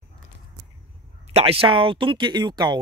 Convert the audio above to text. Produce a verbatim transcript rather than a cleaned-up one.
Tại sao Tuấn chỉ yêu cầu?